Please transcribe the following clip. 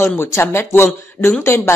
Hơn 100 m² đứng tên bà.